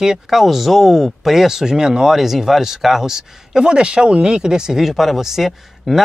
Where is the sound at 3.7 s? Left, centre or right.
Right.